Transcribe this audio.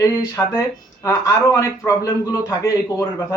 এই সাথে আরও অনেক প্রবলেমগুলো থাকে এই কোমরের ব্যথা।